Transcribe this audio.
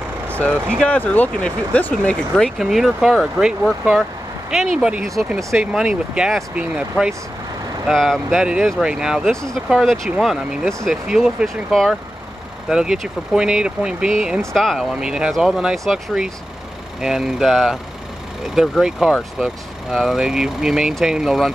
So if you guys are looking, this would make a great commuter car, a great work car. Anybody who's looking to save money with gas being the price that it is right now, this is the car that you want. I mean, this is a fuel-efficient car that'll get you from point A to point B in style. I mean, it has all the nice luxuries, and they're great cars, folks. You maintain them, they'll run.